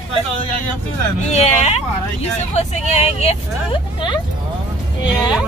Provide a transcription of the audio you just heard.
Yeah. You supposed to get a gift too? Huh? Yeah.